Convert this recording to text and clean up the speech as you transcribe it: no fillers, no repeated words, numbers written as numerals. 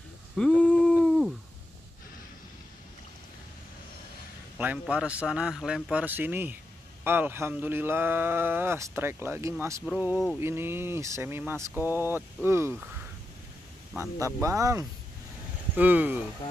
Lempar sana, lempar sini. Alhamdulillah, strike lagi Mas Bro. Ini semi maskot. Mantap Bang.